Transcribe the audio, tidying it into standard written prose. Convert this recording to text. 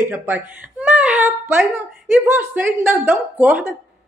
Rapaz. Mas, rapaz, não... E vocês ainda dão corda.